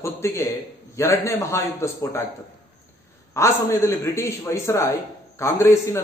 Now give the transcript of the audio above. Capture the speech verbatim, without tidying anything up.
ಹೊತ್ತಿಗೆ ಎರಡನೇ ಮಹಾಯುದ್ಧ ಸ್ಫೋಟ ಆಗ್ತದೆ. ಆ ಸಮಯದಲ್ಲಿ ಬ್ರಿಟಿಷ್ ವೈಸರಾಯ್ ಕಾಂಗ್ರೆಸ್ಸಿನ.